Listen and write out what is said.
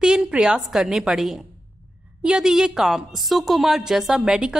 3 प्रयास करने पड़े। यदि ये काम सुकुमार जैसा मेडिकल